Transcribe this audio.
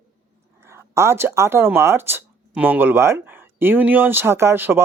আজ 18 মার্চ মঙ্গলবার ইউনিয়ন শাখার।